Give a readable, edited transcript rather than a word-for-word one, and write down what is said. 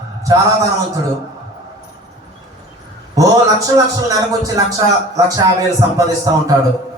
చాలా ధనవంతుడు. ఓ లక్ష లక్షలు నెలకు వచ్చి 1,50,000 సంపాదిస్తూ ఉంటాడు.